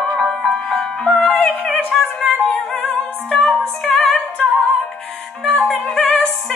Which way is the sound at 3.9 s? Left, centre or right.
Centre.